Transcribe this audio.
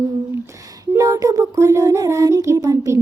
Note బుక్కులోన రాణికి పంపిన.